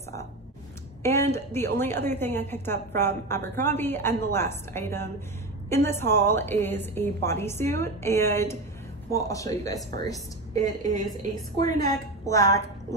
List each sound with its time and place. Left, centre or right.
1.0 s a woman's voice: centre
10.8 s a woman's voice: right
11.8 s a woman's voice: centre